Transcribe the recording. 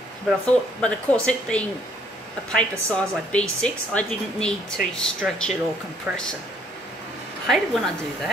But I thought, but of course it being a paper size like B6, I didn't need to stretch it or compress it. I hate it when I do that.